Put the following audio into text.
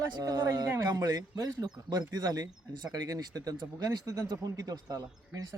अशी का करायची काय माहिती? कांबळे बरेच लोक भरती झाले आणि सकाळी गणेश त्यांचा फोन किती वाजता आला? गणेश.